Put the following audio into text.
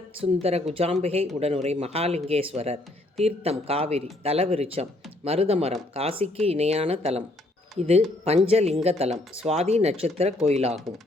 சுந்தர குஜாம்பிகை உடனுரை மகாலிங்கேஸ்வரர். தீர்த்தம் காவிரி. தலவிருட்சம் மருதமரம். காசிக்கு இணையான தலம். இது பஞ்சலிங்க தலம். சுவாதி நட்சத்திர கோயிலாகும்.